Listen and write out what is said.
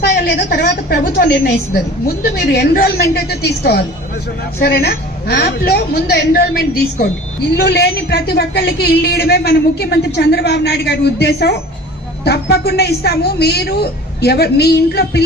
లేదో తర్వాత ప్రభుత్వం నిర్ణయిస్తుంది. ముందు మీరు ఎన్రోల్మెంట్ అయితే తీసుకోవాలి, సరేనా? యాప్ లో ముందు ఎన్రోల్మెంట్ తీసుకోండి. ఇల్లు లేని ప్రతి ఒక్కళ్ళకి ఇల్లు ఇవ్వడమే మన ముఖ్యమంత్రి చంద్రబాబు నాయుడు గారి ఉద్దేశం. తప్పకుండా ఇస్తాము. మీరు మీ ఇంట్లో పిల్లలు.